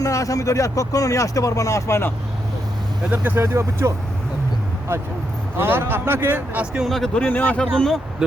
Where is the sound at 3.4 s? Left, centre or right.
Right.